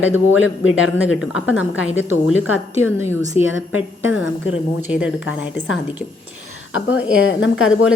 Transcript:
ഇതുപോലെ വിടർന്ന് കിട്ടും. അപ്പോൾ നമുക്ക് അതിന്റെ തോല് കത്തിയൊന്നും യൂസ് ചെയ്യാതെ പെട്ടെന്ന് നമുക്ക് റിമൂവ് ചെയ്തെടുക്കാനായിട്ട് സാധിക്കും. അപ്പോൾ നമുക്കതുപോലെ.